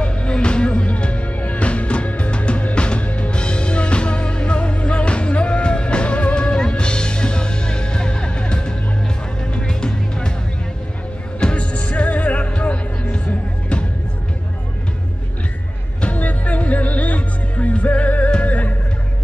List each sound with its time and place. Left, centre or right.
0.0 s music: left
11.3 s music: left
16.2 s music: left